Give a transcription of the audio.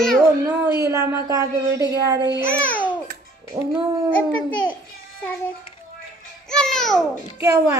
Oh no, ये लामा कहाँ पे बैठ के आ रही है? ओ नो, क्या हुआ?